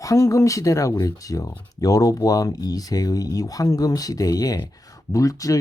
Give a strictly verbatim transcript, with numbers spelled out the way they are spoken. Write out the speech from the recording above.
황금시대라고 그랬지요. 여로보암 이 세의 이 황금시대에 물질.